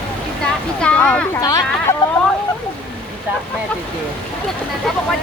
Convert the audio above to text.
พี่จ๊ะพี่จ๊ะ พี่จ๊ะ พี่จ๊ะแม่เจเจ เขาบอกว่า